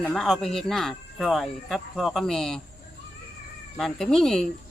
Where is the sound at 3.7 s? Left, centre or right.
Centre.